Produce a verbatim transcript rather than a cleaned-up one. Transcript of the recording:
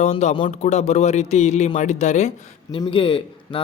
ಒಂದು ಅಮೌಂಟ್ ಕೂಡ ಬರುವ ರೀತಿ ಇಲ್ಲಿ ಮಾಡಿದ್ದಾರೆ ನಿಮಗೆ.